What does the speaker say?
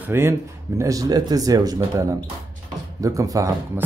اخرين من أجل التزاوج مثلا. دوك نفهمكم.